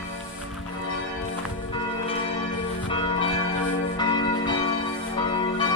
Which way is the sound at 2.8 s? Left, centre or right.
Centre.